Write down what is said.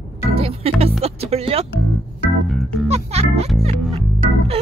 긴장이 풀렸어? 졸려?